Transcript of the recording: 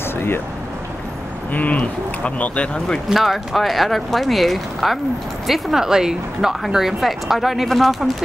Yeah. I'm not that hungry. No, I don't blame you. I'm definitely not hungry. In fact, I don't even know if I'm